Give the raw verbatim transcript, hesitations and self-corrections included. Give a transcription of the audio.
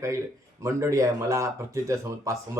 काही मंडळी आहे, मला प्रत्यक्ष सम पाच.